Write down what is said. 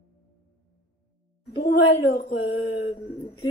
Bon alors,